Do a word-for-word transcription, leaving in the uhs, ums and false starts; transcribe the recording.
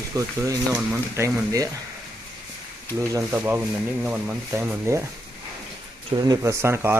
చూసుకోవచ్చు, ఇంకా one month time ఉంది. లూజ్ అంతా బాగుందండి. ఇంకా one month time ఉంది. చూడండి, ప్రస్తుతానికి ఆరు.